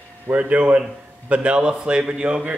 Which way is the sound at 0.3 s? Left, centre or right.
Right.